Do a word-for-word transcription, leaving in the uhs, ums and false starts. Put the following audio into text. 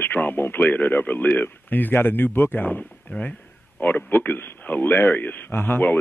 Trombone player that ever lived. And he's got a new book out, right? Oh, the book is hilarious. Uh-huh. As well.